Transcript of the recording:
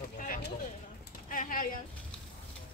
哎，还有。